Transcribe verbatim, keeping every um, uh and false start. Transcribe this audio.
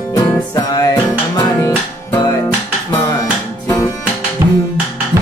Inside my money, but it's mine too. You.